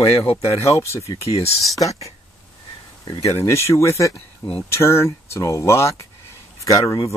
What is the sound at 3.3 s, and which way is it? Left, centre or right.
Speech, left.